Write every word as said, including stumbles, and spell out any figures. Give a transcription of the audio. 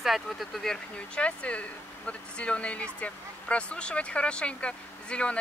Вот эту верхнюю часть, вот эти зеленые листья, просушивать хорошенько. Зеленая.